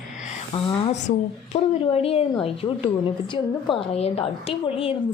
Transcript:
ആ സൂപ്പർ പരിപാടിയായിരുന്നു. അയ്യോ, ടൂറിനെ പറ്റി ഒന്നും പറയണ്ട, അടിപൊളിയായിരുന്നു.